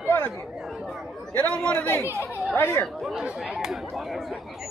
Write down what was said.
Front of you. Get on one of these. Right here.